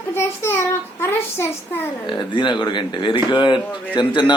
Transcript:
చేస్తే అరెస్ట్ చేస్తాను. దీనా కొడుకు అంటే వెరీ గుడ్. చిన్న చిన్న.